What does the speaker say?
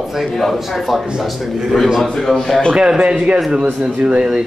Thing, you know, it's the fucking best thing you can do. 3 months ago. What kind of bands you guys been listening to lately?